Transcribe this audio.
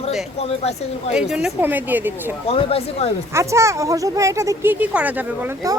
কমে পাইছে, এই জন্য কমে দিয়ে দিচ্ছে। কমে পাইছে, কমে বেচতেছি। আচ্ছা হযরত ভাই, এটাতে কি কি করা যাবে বলেন তো?